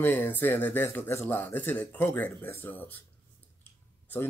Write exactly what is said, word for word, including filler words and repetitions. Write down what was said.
In saying that that's, that's a lie. They said that Kroger had the best subs. So, you